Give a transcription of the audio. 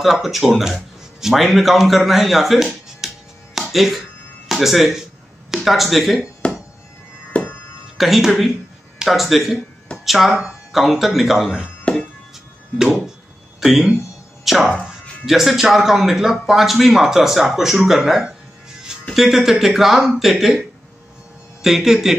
आपको छोड़ना है, माइंड में काउंट करना है या फिर एक जैसे टच देके, कहीं पे भी टच देके 4 काउंट तक निकालना है। 1 2 3 4। जैसे 4 काउंट निकला, पांचवी मात्रा से आपको शुरू करना है। तेटे तेटे क्रांत तेटे तेटे।